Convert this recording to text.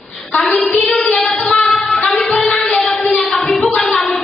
Kami tidur di atas emas, kami berenang di atas minyak, tapi bukan kami.